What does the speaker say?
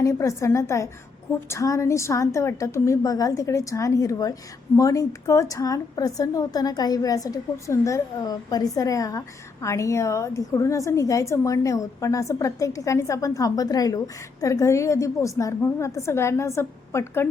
आणि प्रसन्नता आहे. खूप छान आणि शांत वाटतं. तुम्ही बघाल तिकडे छान हिरवळ, मन इतकं छान प्रसन्न होतं ना काही वेळासाठी. खूप सुंदर परिसर आहे हा. आणि तिकडून असं निघायचं मन नाही होत, पण असं प्रत्येक ठिकाणीच आपण थांबत राहिलो तर घरी कधी पोचणार? म्हणून आता सगळ्यांना असं पटकन.